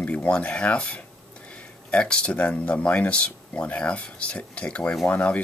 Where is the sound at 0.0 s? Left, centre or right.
Left.